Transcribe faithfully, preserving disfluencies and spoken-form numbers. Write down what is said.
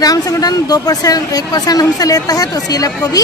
ग्राम संगठन दो परसेंट एक परसेंट हमसे लेता है तो C L F को भी।